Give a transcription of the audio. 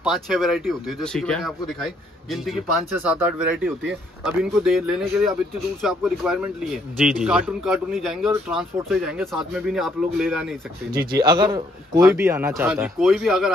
5-6 variety होती है, जैसे कि मैंने आपको दिखाई, गिनती की 5 6 7 8 वैरायटी होती है। अब इनको लेने के लिए अब इतनी दूर से आपको रिक्वायरमेंट ली है, जी जी, कार्टून कार्टून ही जाएंगे और ट्रांसपोर्ट से ही जाएंगे, साथ में भी नहीं आप लोग ले जा नहीं सकते। जी जी, अगर कोई भी आना चाहता है, कोई भी अगर।